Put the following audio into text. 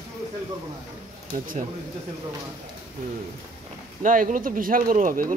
Sell করবো না। আচ্ছা, সেল করবো না। না, এগুলো তো বিশাল গরু হবে। এগুলো।